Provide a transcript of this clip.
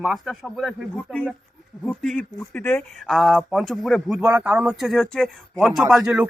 মাছটা সব বোধহয় সেই পুকুরটিতে পঞ্চপুকুরে ভূত বলার কারণ হচ্ছে যে হচ্ছে পঞ্চপাল যে লোক।